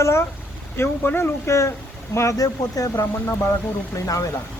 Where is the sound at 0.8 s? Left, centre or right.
Left.